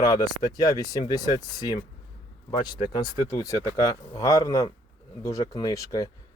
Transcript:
Рада, стаття 87. Бачите, Конституція така гарна, дуже книжка.